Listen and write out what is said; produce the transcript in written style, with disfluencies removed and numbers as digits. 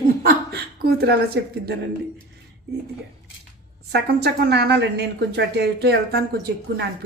కూతురు అలా చెప్పిందనండి. ఇదిగా సగం సగం నానాలండి. నేను కొంచెం అటు ఇటు వెళ్తాను, కొంచెం ఎక్కువ నానిపోయి.